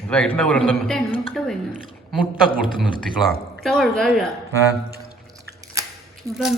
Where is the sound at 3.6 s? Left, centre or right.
Centre.